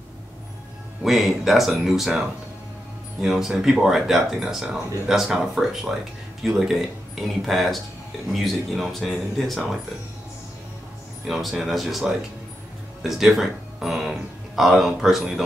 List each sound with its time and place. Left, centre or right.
1.0 s speech: centre
11.2 s speech: centre
13.0 s speech: centre